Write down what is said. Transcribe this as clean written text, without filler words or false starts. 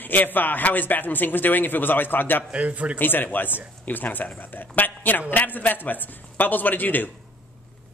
If how his bathroom sink was doing, if it was always clogged up. It was pretty He said it was. Yeah. He was kind of sad about that. But, you know, it happens to the best of us. Bubbles, what did you do?